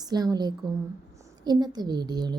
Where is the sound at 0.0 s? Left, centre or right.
Centre.